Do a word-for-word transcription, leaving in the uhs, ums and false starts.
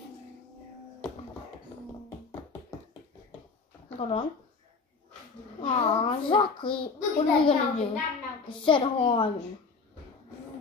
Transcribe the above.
Hold on. Oh, exactly. What are we gonna do? Set a whole army.